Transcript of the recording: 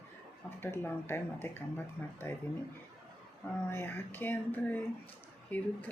After long time ಮತ್ತೆ comeback ಮಾಡ್ತಾಯಿದ್ದೀನಿ. ಯಾಕೆ ಅಂದರೆ ಇರುತ್ತಲ್ಲ.